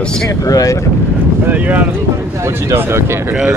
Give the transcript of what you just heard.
Right. You're out of the What you don't know can't hurt you.